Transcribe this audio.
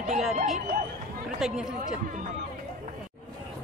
గారికి కృతజ్ఞతలు చెప్తున్నాం.